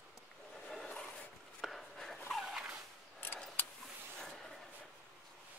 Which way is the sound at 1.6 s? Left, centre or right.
Centre.